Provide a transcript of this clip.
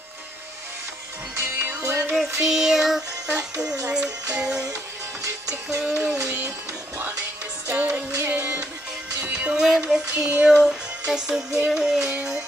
Do you ever feel like a plastic bag drifting through the wind, wanting to start again? Do you ever feel like you do?